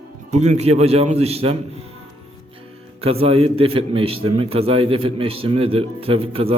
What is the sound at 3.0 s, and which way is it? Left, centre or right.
A man's voice, right.